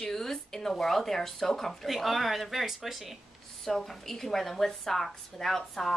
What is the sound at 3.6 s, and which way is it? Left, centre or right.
Speech, centre.